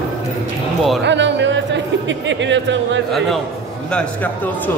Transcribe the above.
Vambora. Ah não, meu é esse aí. Meu celular é esse aí. Ah não, me dá esse cartão seu.